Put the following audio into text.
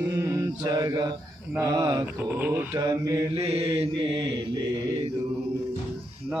నా కోటమి లేనే లేదు.